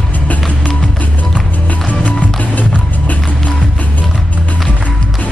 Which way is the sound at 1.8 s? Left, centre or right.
Left.